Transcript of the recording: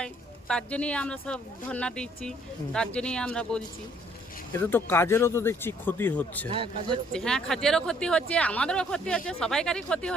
তার জন্যই আমরা সব ধর্না দিচ্ছি, তার জন্যই আমরা বলছি। এতে তো কাজেরও তো দেখছি ক্ষতি হচ্ছে। হচ্ছে, হ্যাঁ, কাজেরও ক্ষতি হচ্ছে, আমাদেরও ক্ষতি হচ্ছে, সবাইকারই ক্ষতি।